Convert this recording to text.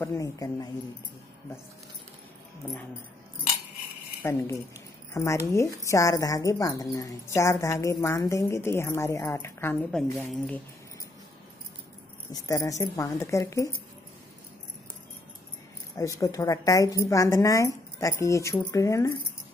नहीं करना, ये लीजिए बस बनाना बन गई हमारी। ये 4 धागे बांधना है, 4 धागे बांध देंगे तो ये हमारे 8 खाने बन जाएंगे। इस तरह से बांध करके और इसको थोड़ा टाइट ही बांधना है ताकि ये छूटे ना।